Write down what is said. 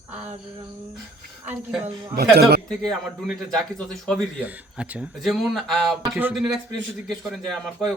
আর কি বলবো? থেকে আমার ডোনেটে যা কিছু আছে সবই রিয়েল। আচ্ছা। যেমন 18 দিনের এক্সপিরিয়েন্স জিজ্ঞেস করেন যে আমার কয়।